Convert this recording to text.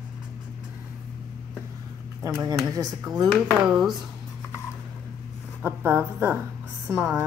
And we're gonna just glue those above the smile.